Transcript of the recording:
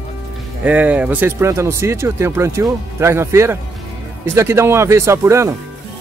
É, vocês plantam no sítio, tem um plantio, traz na feira. Isso daqui dá uma vez só por ano?